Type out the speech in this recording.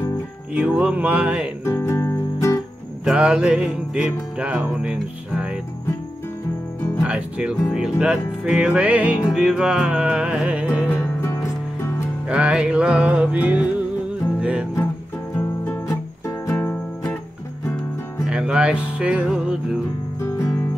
You were mine, darling, deep down inside. I still feel that feeling divine. I love you then, and I still do.